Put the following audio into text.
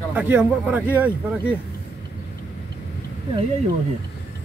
Aqui, vamos para aqui, aí, para aqui. E aí, jongen.